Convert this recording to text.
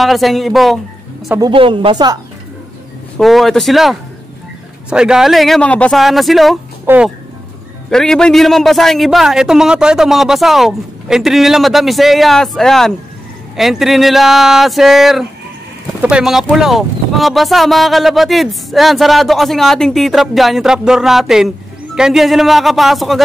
Kasi yung iba, oh, sa bubong, basa. So, ito sila. Sa galing, eh, mga basa na sila, oh. Oh. Pero yung iba, hindi naman basa yung iba. Ito mga to, ito mga basa, oh. Entry nila Madam Isaias, ayan. Entry nila Sir. Ito pa yung mga pula, oh. Mga basa, mga kalapatids. Ayan, sarado kasi ng ating T-trap dyan, yung trapdoor natin. Kaya hindi na sila makakapasok agad.